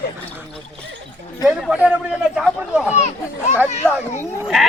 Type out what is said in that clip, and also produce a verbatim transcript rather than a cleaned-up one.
எது போட்டா எப்படி என்ன சாப்பிடுவோம் நல்லா.